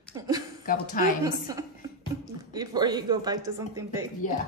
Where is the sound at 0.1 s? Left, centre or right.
Centre.